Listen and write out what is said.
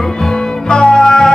My